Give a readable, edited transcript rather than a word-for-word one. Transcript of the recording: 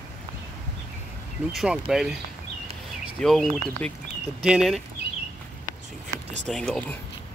New trunk, baby. It's the old one with the dent in it. So you flip this thing over.